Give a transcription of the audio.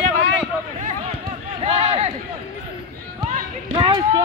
Nice.